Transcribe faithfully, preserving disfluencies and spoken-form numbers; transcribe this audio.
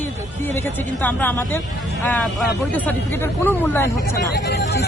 দিয়ে রেখেছে, কিন্তু আমরা আমাদের বৈধ সার্টিফিকেটের কোনো মূল্যায়ন হচ্ছে না।